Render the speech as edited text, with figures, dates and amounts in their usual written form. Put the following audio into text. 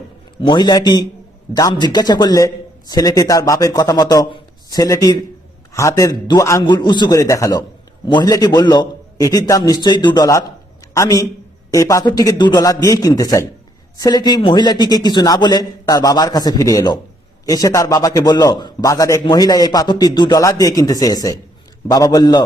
মহিলাটি দাম জিজ্ঞাসা করলে ছেলেটি তার বাপের কথা মতো ছেলেটির হাতের দু আঙ্গুল উঁচু করে দেখালো। মহিলাটি বলল, এটির দাম নিশ্চয়ই $2। আমি এই পাথরটিকে $2 দিয়েই কিনতে চাই। ছেলেটি মহিলাটিকে কিছু না বলে তার বাবার কাছে ফিরে এলো। এসে তার বাবাকে বলল, বাজারে এক মহিলা এই পাথরটি $2 দিয়ে কিনতে চেয়েছে। বাবা বলল,